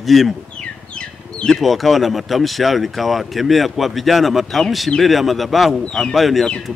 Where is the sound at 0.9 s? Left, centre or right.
Left.